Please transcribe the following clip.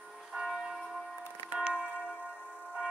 (no speech)